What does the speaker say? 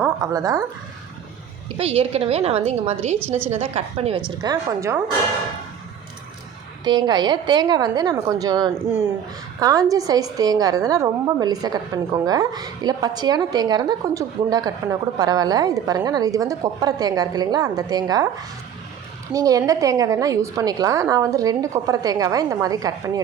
அவ்வளோதான். இப்போ ஏற்கனவே நான் வந்து இந்த மாதிரி சின்ன சின்னதாக கட் பண்ணி வச்சுருக்கேன். கொஞ்சம் தேங்காய் வந்து நம்ம கொஞ்சம் காஞ்ச சைஸ் தேங்காய் இருந்ததுன்னா ரொம்ப மெல்லிசாக கட் பண்ணிக்கோங்க. இல்லை பச்சையான தேங்காய் இருந்தால் கொஞ்சம் குண்டாக கட் பண்ணால் கூட பரவாயில்ல. இது பாருங்கள், நான் இது வந்து கொப்பரை தேங்காய் இருக்குது இல்லைங்களா, அந்த தேங்காய். நீங்கள் எந்த தேங்காய் வேணால் யூஸ் பண்ணிக்கலாம். நான் வந்து 2 கொப்பரை தேங்காவை இந்த மாதிரி கட் பண்ணி